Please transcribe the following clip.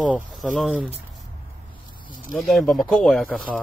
חלון, לא יודע אם במקור הוא היה ככה.